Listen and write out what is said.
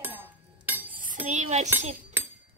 Srivarshith.